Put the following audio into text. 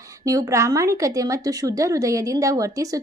ನೀವು ಪ್ರಾಮಾಣಿಕತೆ ಮತ್ತು ಶುದ್ಧ ಹೃದಯದಿಂದ ವರ್ತಿಸುತ್ತೀರಿ.